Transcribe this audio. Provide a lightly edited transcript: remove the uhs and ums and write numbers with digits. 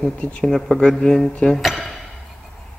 Netyčia nepagadinti.